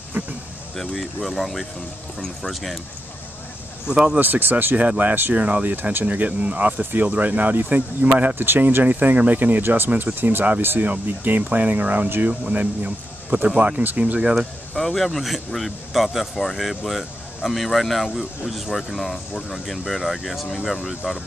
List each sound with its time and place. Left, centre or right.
0.2 s cricket: right
0.7 s speech: centre
3.8 s speech: centre
4.2 s speech: right
10.6 s speech: right
14.2 s speech: centre
14.8 s speech: centre